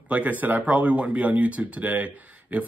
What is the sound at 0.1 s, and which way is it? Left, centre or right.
Speech, right.